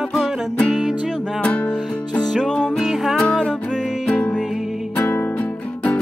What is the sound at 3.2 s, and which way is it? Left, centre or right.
Music, centre.